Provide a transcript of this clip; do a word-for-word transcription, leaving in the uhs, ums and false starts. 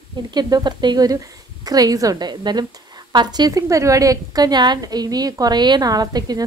എനിക്കെന്തോ പ്രത്യേക ഒരു ക്രേസ് ഉണ്ട്. എന്തായാലും പർച്ചേസിങ് പരിപാടിയൊക്കെ ഞാൻ ഇനി കുറേ നാളത്തേക്ക് ഞാൻ.